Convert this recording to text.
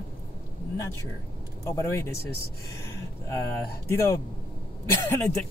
Not sure. Oh, by the way, this is Tito Benedict.